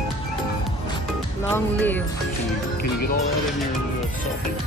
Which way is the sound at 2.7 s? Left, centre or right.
Left.